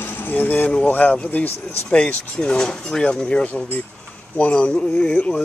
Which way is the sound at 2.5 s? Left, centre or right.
Centre.